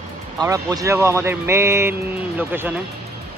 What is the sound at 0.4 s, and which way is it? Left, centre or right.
Speech, centre.